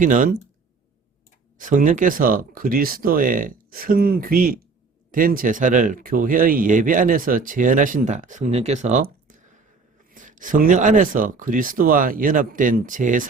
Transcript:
는 성령께서 그리스도의 성귀 된 제사를 교회의 예배 안에서 재현하신다. 성령께서 성령 안에서 그리스도와 연합된 제사.